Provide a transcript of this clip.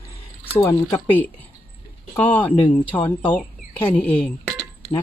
ส่วนกะปิ ก็1ช้อนโต๊ะแค่นี้เองนะ